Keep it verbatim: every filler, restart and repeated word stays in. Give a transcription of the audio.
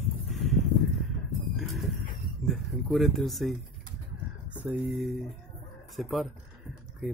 De, în curând trebuie să-i să-i separ, că e.